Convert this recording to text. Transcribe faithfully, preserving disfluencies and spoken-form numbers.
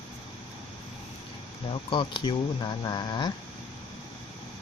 แล้วก็คิ้วหนาๆ